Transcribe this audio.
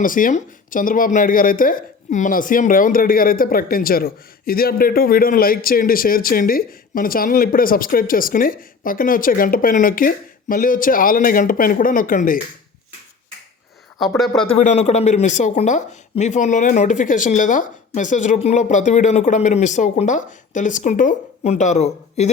CM Chandrababu Naidu గారు అయితే, మన సీఎం రేవంత్ రెడ్డి గారు అయితే ప్రకటించారు. ఇది అప్డేటు. వీడియోను లైక్ చేయండి, షేర్ చేయండి. మన ఛానల్ని ఇప్పుడే సబ్స్క్రైబ్ చేసుకుని పక్కనే వచ్చే గంట పైన నొక్కి మళ్ళీ వచ్చే ఆల్ అనే గంట పైన కూడా నొక్కండి. అప్పుడే ప్రతి వీడియోను కూడా మీరు మిస్ అవ్వకుండా మీ ఫోన్లోనే నోటిఫికేషన్ లేదా మెసేజ్ రూపంలో ప్రతి వీడియోను కూడా మీరు మిస్ అవ్వకుండా తెలుసుకుంటూ ఉంటారు. ఇది.